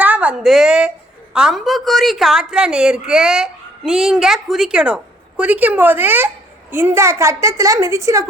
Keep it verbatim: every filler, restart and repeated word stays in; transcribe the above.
வந்து அம்புக்குறி காட்டுற நேருக்கு நீங்கள் குதிக்கணும். குதிக்கும்போது இந்த கட்டத்தில் மிதிச்சிட.